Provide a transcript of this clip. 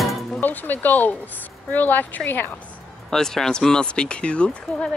Ultimate goals. Real life treehouse. Those parents must be cool. It's cool how